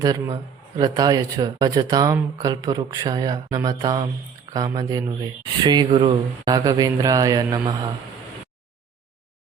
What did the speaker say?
ಧರ್ಮ ರತಾಯ ಚ ಭಜತಾಂ ಕಲ್ಪವೃಕ್ಷಾಯ ನಮತಾಂ ಕಾಮಧೇನುವೇ. ಶ್ರೀ ಗುರು ರಾಘವೇಂದ್ರಾಯ ನಮಃ.